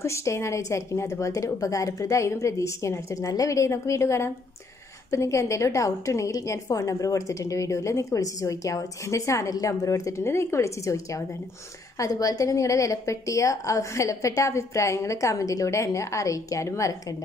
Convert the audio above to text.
ഇഷ്ടമായെന്നാണ് വിചാരിക്കുന്നത്. അതുപോലെ തന്നെ ഉപകാരപ്രദമായും പ്രതീക്ഷിക്കാൻ. അടുത്തൊരു നല്ല വീഡിയോ നമുക്ക് വീഡിയോ കാണാം. അപ്പോൾ നിങ്ങൾക്ക് എന്തെങ്കിലും ഡൗട്ട് ഉണ്ടെങ്കിൽ ഞാൻ ഫോൺ നമ്പർ കൊടുത്തിട്ടുണ്ട് വീഡിയോയിൽ, നിങ്ങൾക്ക് വിളിച്ച് ചോദിക്കാവോ. എന്റെ ചാനലിൽ നമ്പർ കൊടുത്തിട്ടുണ്ട്, നിങ്ങൾക്ക് വിളിച്ച് ചോദിക്കാവുന്നതാണ്. അതുപോലെ തന്നെ നിങ്ങളുടെ വിലപ്പെട്ട അഭിപ്രായങ്ങൾ കമൻറ്റിലൂടെ എന്നെ അറിയിക്കാനും മറക്കണ്ട.